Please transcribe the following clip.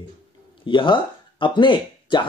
यह अपने।